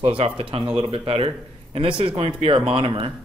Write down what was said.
Flows off the tongue a little bit better. And this is going to be our monomer.